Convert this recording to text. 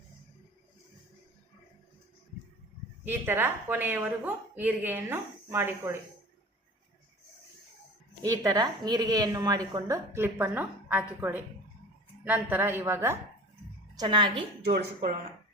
ಈ ಥರ ಕೊನೆಯವರೆಗೂ ನೀರಿಗೆಯನ್ನು ಮಾಡಿಕೊಳ್ಳಿ. ಈ ಥರ ನೀರಿಗೆಯನ್ನು ಮಾಡಿಕೊಂಡು ಕ್ಲಿಪ್ಪನ್ನು ಹಾಕಿಕೊಳ್ಳಿ. ನಂತರ ಇವಾಗ ಚೆನ್ನಾಗಿ ಜೋಡಿಸಿಕೊಳ್ಳೋಣ.